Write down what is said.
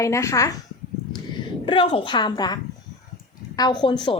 นะคะ เรื่องของความรัก เอาคนโสด